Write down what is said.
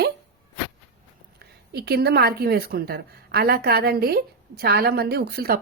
ఈ కింద మార్కింగ్ వేసుకుంటారు. అలా కాదండి, చాలా మంది ఉక్సులు తప్పు.